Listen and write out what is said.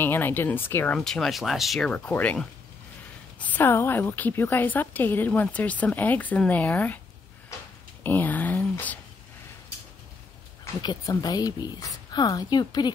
And I didn't scare them too much last year recording. So I will keep you guys updated once there's some eggs in there. And we get some babies. Huh, you pretty.